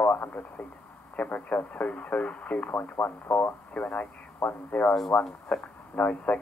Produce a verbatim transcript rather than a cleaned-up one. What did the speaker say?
Four hundred feet, temperature two two, dew point one four, Q N H one zero one six, no sig.